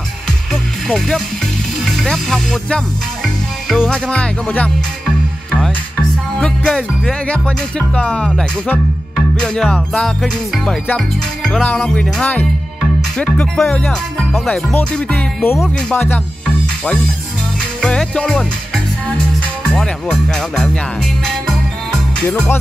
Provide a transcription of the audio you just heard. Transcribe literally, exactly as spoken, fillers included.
Cực khủng khiếp. Dép học một trăm từ hai trăm hai mươi có một trăm. Đấy. Cực kỳ dễ ghép với những chiếc đẩy công suất. Ví dụ như là đa kênh bảy trăm, Cloud năm nghìn hai trăm, tuyết cực phê nhá. Hoặc đẩy Motivity bốn mươi mốt nghìn ba trăm. Đánh phê hết chỗ luôn. Quá đẹp luôn. Cái này bác để trong nhà tiếng nó quá.